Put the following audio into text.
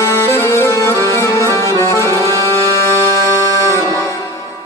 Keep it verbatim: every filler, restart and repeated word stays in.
(no speech)